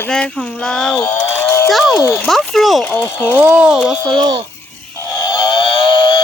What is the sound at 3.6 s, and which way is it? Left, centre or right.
Speech, centre.